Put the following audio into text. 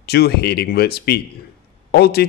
To heading bird speed.